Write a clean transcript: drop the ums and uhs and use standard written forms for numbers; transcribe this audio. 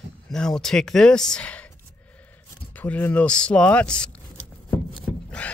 Now we'll take this, put it in those slots.